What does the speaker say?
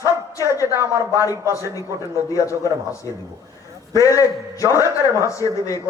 সবচেয়ে যেটা আমার বাড়ির পাশে নিকটে নদী আছে ওখানে ভাসিয়ে দিব, পেলে জবে করে ভাসিয়ে দিবে।